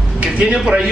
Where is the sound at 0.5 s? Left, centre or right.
Centre.